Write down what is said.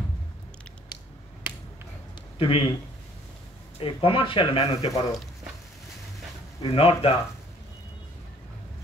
তুমি এই commercial man হতে পারো, you not the.